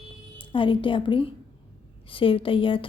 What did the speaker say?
આ રીતે આપણી સેવ તૈયાર.